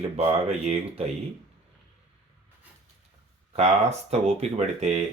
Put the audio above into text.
బాగా ఏగుతాయి. కాస్త ఓపిక పడితే.